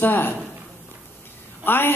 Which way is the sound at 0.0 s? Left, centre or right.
Left.